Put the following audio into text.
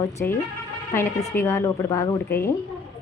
వచ్చాయి. పైన క్రిస్పీగా లోపల బాగా ఉడికాయి.